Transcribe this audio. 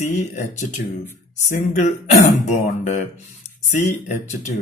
CH2 single bond CH2.